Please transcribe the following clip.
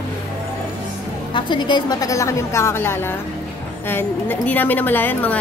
Actually guys, matagal na kami magkakakilala. And hindi namin namalayan, mga